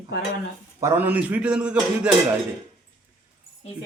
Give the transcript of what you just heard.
పరవన్నం. పరమాన్నం. నీ స్వీట్ ఎందుకు? స్వీట్ తేలేదా అయితే?